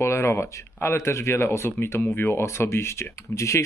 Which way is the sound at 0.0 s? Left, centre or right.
Left.